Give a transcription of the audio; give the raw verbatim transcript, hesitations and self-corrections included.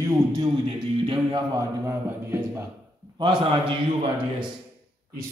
Du, deal with the du, then we have our dy over dx back. What's our du over dx? Is